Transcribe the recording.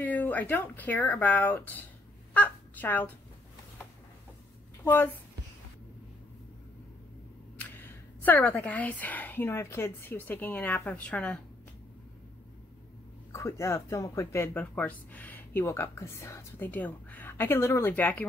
I don't care about, child. Was. Sorry about that, guys. You know, I have kids. He was taking a nap. I was trying to film a quick vid, but of course he woke up because that's what they do. I can literally vacuum.